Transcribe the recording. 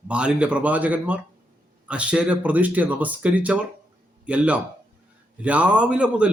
ബാലിന്റെ പ്രവാചകന്മാർ, അശേര പ്രതിഷ്ഠയെ നമസ്കരിച്ചവർ എല്ലാം രാവിലെ മുതൽ